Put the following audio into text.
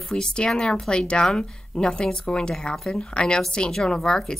If we stand there and play dumb, nothing's going to happen. I know St. Joan of Arc, it